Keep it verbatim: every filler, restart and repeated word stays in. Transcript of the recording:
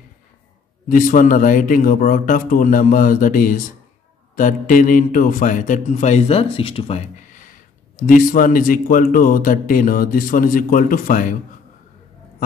This one writing a product of two numbers, that is thirteen into five, thirteen five is sixty-five. This one is equal to thirteen, this one is equal to five.